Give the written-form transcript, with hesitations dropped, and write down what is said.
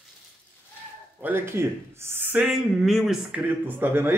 Olha aqui, 100 mil inscritos, tá vendo aí?